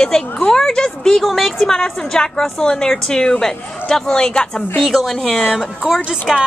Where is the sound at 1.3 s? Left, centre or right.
Centre.